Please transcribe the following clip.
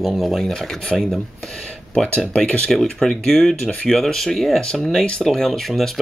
Along the line if I can find them. But Biker Scout looks pretty good, and a few others. So yeah, some nice little helmets from this.